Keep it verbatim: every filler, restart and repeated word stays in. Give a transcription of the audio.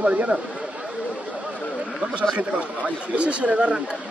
Adriana. Vamos a la gente con los caballos. Eso se le va a arrancar.